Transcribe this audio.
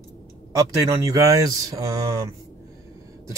Update on you guys. The